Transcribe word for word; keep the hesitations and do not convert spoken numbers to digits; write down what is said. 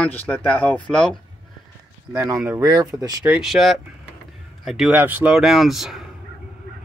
Just let that hoe flow. And then on the rear for the straight shut, I do have slowdowns.